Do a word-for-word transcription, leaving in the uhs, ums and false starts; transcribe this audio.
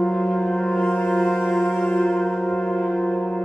(no speech)